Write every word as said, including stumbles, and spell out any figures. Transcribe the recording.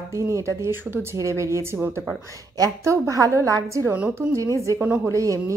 দিইনি, এটা দিয়ে শুধু ঝেড়ে বেরিয়েছি বলতে পারো। এত ভালো লাগছিল, নতুন জিনিস যে কোনো হলেই এমনি।